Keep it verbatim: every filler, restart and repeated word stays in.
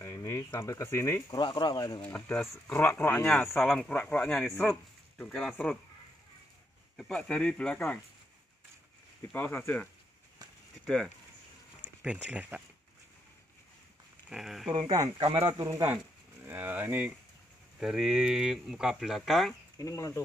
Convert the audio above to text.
Nah, ini sampai ke sini. Keruak-keruak, Pak, ini, Pak. Ada keruak-keruaknya, salam keruak-keruaknya nih, serut, dongkelan serut. Coba dari belakang. Di pause saja. Jeda. Ben jelas, Pak. Nah. Turunkan, kamera turunkan. Ya, ini dari muka belakang. Ini melentung.